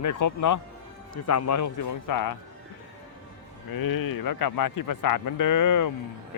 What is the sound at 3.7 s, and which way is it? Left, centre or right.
Speech, left.